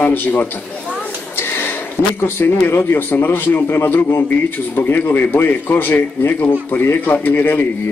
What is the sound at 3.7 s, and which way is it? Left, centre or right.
Speech, left.